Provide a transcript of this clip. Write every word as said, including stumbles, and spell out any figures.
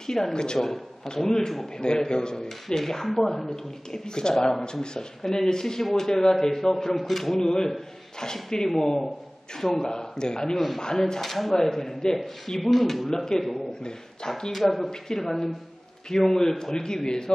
피티라는 그쵸. 걸 하죠. 돈을 주고 배워야 돼요. 네, 배우죠. 예. 근데 이게 한 번 하는데 돈이 꽤 비싸요. 그쵸, 만 엄청 비싸죠. 근데 이제 칠십오 세가 돼서 그럼 그 돈을 자식들이 뭐 주던가 네. 아니면 많은 자산가야 되는데 이분은 놀랍게도 네. 자기가 그 피티를 받는 비용을 벌기 위해서.